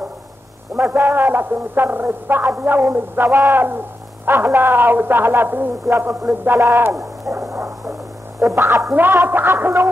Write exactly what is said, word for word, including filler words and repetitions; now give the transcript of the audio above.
ومازالك مشرف بعد يوم الزوال. أهلا وسهلا فيك يا طفل الدلال. ابعتناك عخلو.